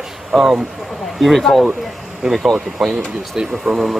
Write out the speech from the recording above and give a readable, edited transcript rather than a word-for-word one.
You may call a complainant and get a statement from him.